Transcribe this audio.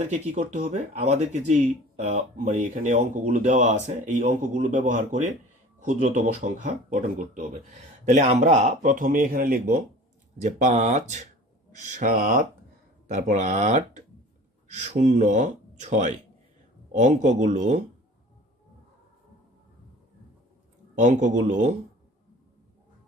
কি করতে হবে? আমাদেরকে যেই মানে এখানে অঙ্কগুলো দেওয়া আছে, এই অঙ্কগুলো ব্যবহার করে ক্ষুদ্রতম সংখ্যা গঠন করতে হবে। তাহলে আমরা প্রথমে এখানে লিখব যে 5, 7, তারপর 8, 0, 6 অঙ্কগুলো।